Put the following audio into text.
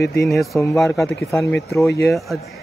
दिन है सोमवार का। तो किसान मित्रों, ये